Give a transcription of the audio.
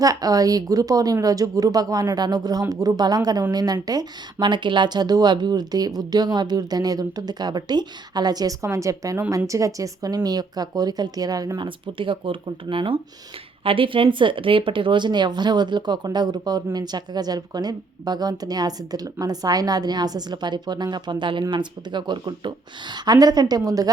ఈ గురు పౌర్ణమి రోజు గురు భగవానుడి అనుగ్రహం, గురు బలంగానే ఉండిందంటే మనకి ఇలా చదువు అభివృద్ధి, ఉద్యోగం అభివృద్ధి అనేది ఉంటుంది. కాబట్టి అలా చేసుకోమని చెప్పాను. మంచిగా చేసుకొని మీ యొక్క కోరికలు తీరాలని మనస్ఫూర్తిగా కోరుకుంటున్నాను. అది ఫ్రెండ్స్, రేపటి రోజున ఎవ్వరూ వదులుకోకుండా గురు పౌర్ణమిని చక్కగా జరుపుకొని భగవంతుని ఆశీస్సులు, మన సాయినాథుని ఆశీస్సులు పరిపూర్ణంగా పొందాలని మనస్ఫూర్తిగా కోరుకుంటూ అందరికంటే ముందుగా.